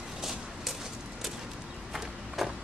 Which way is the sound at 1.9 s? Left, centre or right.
Centre.